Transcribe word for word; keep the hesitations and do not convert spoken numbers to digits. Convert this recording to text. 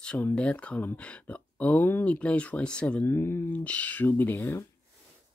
So in that column, the only place for a seven should be there.